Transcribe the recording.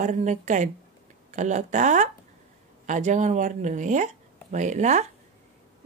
Warnakan. Kalau tak, jangan warna ya. Baiklah.